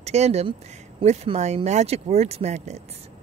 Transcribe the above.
Tandem with my Magic Words magnets.